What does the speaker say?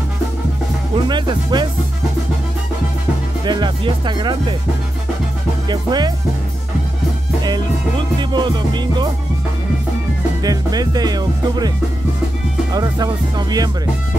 Un mes después de la fiesta grande, que fue el último domingo del mes de octubre. Ahora estamos en noviembre.